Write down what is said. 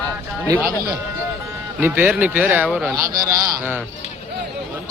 నీ పేరు ఎవరు?